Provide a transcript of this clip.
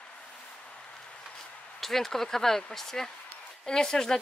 Czy wyjątkowy kawałek właściwie. Niosę już dla